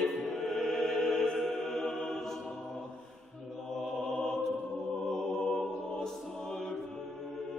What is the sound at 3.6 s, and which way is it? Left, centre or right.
Mantra, centre.